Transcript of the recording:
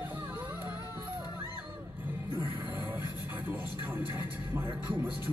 I've lost contact. My Akuma's too